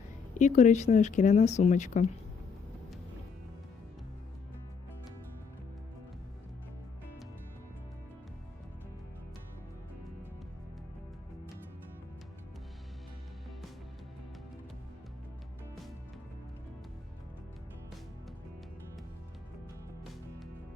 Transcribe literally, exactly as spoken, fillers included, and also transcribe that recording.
І коричнева шкіряна сумочка.